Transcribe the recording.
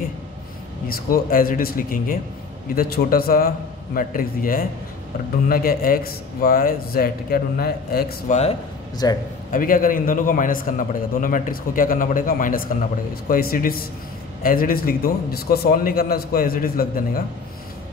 इसको as it is लिखेंगे। इधर छोटा सा मैट्रिक्स दिया है और ढूंढना क्या है, x Y Z. क्या ढूंढना है, x Y Z. अभी क्या करें, इन दोनों को माइनस करना पड़ेगा, दोनों मैट्रिक्स को क्या करना पड़ेगा, माइनस करना पड़ेगा। इसको as it is लिख दो, जिसको सॉल्व नहीं करना उसको as it is लिख देने का।